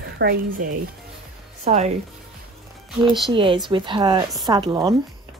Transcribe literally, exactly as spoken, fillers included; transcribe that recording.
Crazy. So here she is with her saddle on.